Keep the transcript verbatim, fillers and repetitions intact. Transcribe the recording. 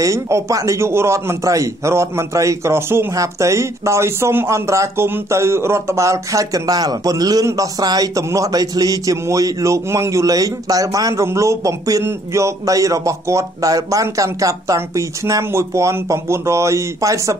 ងឧបនាយករដ្ឋមន្ត្រីរដ្ឋមន្ត្រីក្រសួងមហាផ្ទៃដោយសូមអន្តរាគមន៍ទៅរដ្ឋបាលខេត្តកណ្ដាលពន្លឿនដោះស្រាយទំនាស់ដីធ្លីជាមួយលោកម៉ឹងយូឡេងដែលបានរំលោភបំពានយកដីរបស់គាត់ដែលបានកាន់កាប់តាំងពីឆ្នាំមួយពាន់ប្រាំបួនរយប៉ែតសិប។